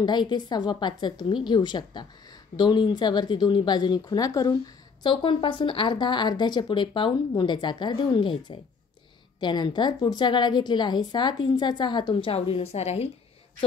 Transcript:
इथे 5.25चा तुम्ही घेऊ शकता. 2 इंचावरती दोन्ही बाजूनी खुणा करून चौकोनपासून अर्धा, अर्ध्याच्या पुढे पाऊण मोंढ्याचा आकार देऊन घ्यायचा आहे. त्यानंतर पुढचा गळा घेतलेला आहे 7 इंचाचा, हा तुमच्या आवडीनुसार राहील.